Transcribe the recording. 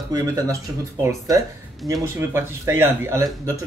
Opodatkujemy ten nasz przychód w Polsce, nie musimy płacić w Tajlandii, ale do czego